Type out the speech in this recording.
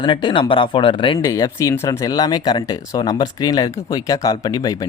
18, number of owner 2, FC, insurance எல்லாமே current. So number ஸ்க்ரீனில் இருக்குது, குயிக்காக கால் பண்ணி பை பண்ணி.